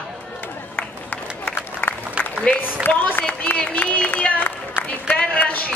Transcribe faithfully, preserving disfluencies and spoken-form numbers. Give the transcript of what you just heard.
Le spose di Emilia di Terracina.